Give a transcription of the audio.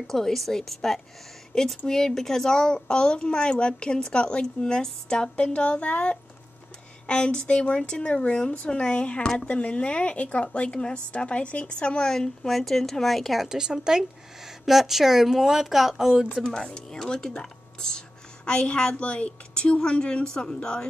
Chloe sleeps, but it's weird because all of my Webkinz got like messed up and all that. And they weren't in their rooms when I had them in there. It got like messed up. I think someone went into my account or something. Not sure. And well, I've got loads of money. Look at that. I had like 200 and something dollars.